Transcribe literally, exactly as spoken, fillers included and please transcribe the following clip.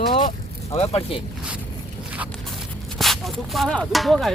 તો હવે પડશે. અધુક પાસે અધુક. જો.